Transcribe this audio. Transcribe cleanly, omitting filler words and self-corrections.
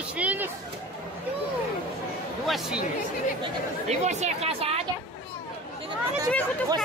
Filhos? Duas filhas. E você é casada? Para de me cutucar.